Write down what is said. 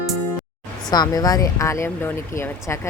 స్వామివారి ఆలయంలోనికి వచ్చాక.